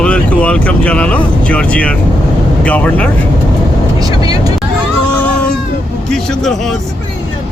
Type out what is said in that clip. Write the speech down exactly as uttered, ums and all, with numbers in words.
আমাদেরকে welcome জানালো জর্জিয়ার governor. কি সুন্দর হর্স।